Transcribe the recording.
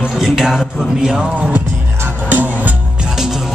You gotta put me on.